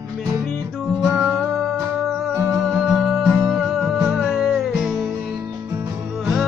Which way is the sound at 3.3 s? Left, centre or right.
Right.